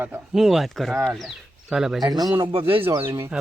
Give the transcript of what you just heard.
હું વાત કરો? હા લે. ચાલો ભાઈ. એક નમૂનો જોઈ જાઓ તમે. હા.